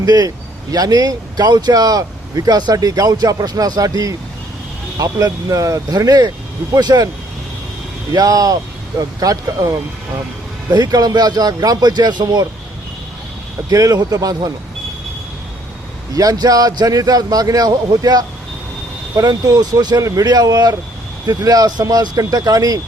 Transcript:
शिंदे यांनी गावच्या विकासासाठी, गावच्या प्रश्नासाठी आपलं धरणे उपोषण या दही कळंब्याच्या ग्रामपंचायत समोर केलेलं होतं. बांधवांनो, यांच्या जनहितात मागण्या होत्या, परंतु सोशल मीडियावर तिथल्या समाजकंटकांनी.